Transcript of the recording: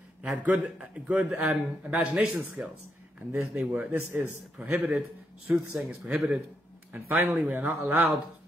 They had good imagination skills. And this is prohibited. Soothsaying is prohibited. And finally, we are not allowed.